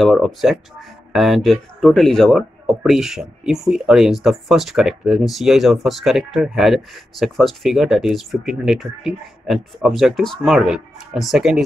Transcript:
Our object and total is our operation. If we arrange the first character, that means CI is our first character, head, so first figure, that is 1530, and object is marble, and second is